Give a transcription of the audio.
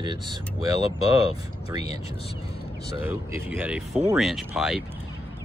It's well above 3 inches. So if you had a 4-inch pipe,